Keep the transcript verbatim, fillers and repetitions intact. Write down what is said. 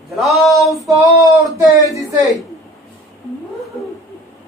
जलाओ उसको और तेजी से।